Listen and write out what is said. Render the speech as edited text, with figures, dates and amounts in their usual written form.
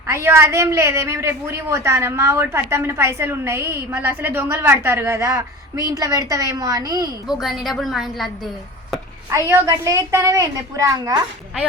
అయ్యో అదేం లేదే, మేము రేపు ఊరికి పోతానం. మా వాడు పత్తమ్మిన పైసలు ఉన్నాయి, మళ్ళీ అసలే దొంగలు పడతారు కదా, మీ ఇంట్లో పెడతావేమో అని. అబ్బో, గన్ని డబ్బులు మా ఇంట్లో అద్దే. అయ్యో గట్ల చేస్తానవేందే పురాంగా. అయ్యో.